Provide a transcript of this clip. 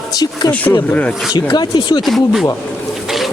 Що Чекати треба. грати? Чекати і все, я тебе убивав.